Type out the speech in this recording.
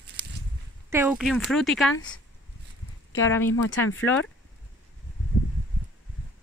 Teucrium fruticans, que ahora mismo está en flor.